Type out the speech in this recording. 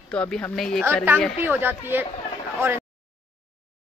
तो अभी हमने ये कर लिया। टंग भी हो जाती है और।